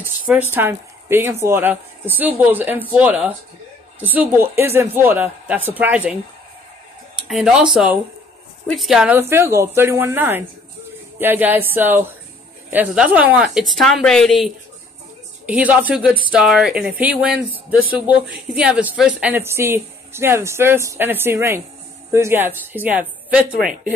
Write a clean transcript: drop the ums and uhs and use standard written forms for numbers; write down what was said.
It's first time being in Florida. The Super Bowl is in Florida. The Super Bowl is in Florida. That's surprising. And also, we just got another field goal, 31-9. Yeah, guys, so that's what I want. It's Tom Brady. He's off to a good start, and if he wins this Super Bowl, he's gonna have his first NFC. He's gonna have his first NFC ring. So he's gonna have fifth ring.